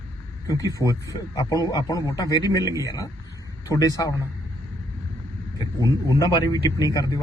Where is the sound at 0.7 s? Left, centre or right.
Centre.